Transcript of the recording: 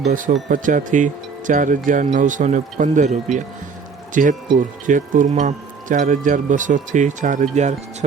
250થી 4915 રૂપિયા. જેતપુરમાં 4200થી 4600.